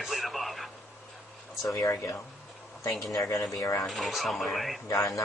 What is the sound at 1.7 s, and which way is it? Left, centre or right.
Speech, left.